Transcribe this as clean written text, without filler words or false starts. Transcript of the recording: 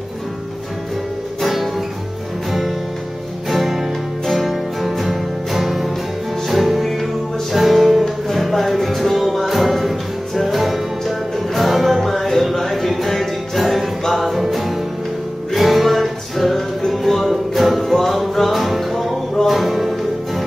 ฉันไม่รู้ว่าฉันหายไปไม่โทรมา เธอคงเจอปัญหามากมายอะไรภายในจิตใจหรือเปล่า หรือว่าเธอกังวลกับความรักของเรา